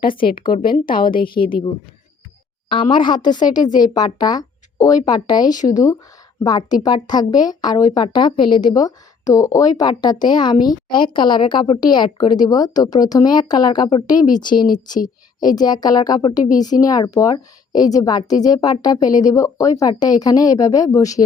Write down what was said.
Set করবেন তাও দেখিয়ে দিব। আমার হাতের সাইডে যে পাটটা, ওই পাটটাই শুধু বাড়তি পাট থাকবে আর ওই পাটটা ফেলে দেব। তো ওই পাটটাতে আমি এক কালারের কাপড়টি অ্যাড করে দিব। তো প্রথমে এক কালার কাপড়টি বিছিয়ে নিচ্ছি। এই যে এক কালার কাপড়টি বিছিয়ে নেওয়ার পর এই যে বাড়তি যে পাটটা ফেলে দেব, ওই পাটটা এখানে এভাবে বসিয়ে।